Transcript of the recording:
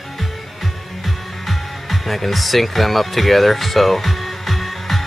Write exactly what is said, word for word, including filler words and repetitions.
I can sync them up together so.